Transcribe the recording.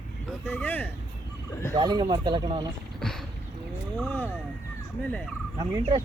ಜೊತೆಗೆ ಬ್ಯಾಲಿಂಗ್ ಮಾಡ್ತಲ್ಲ ಕಣ ಅವನು. ಓ, ಆಮೇಲೆ ನಮ್ಗೆ ಇಂಟ್ರೆಸ್ಟ್.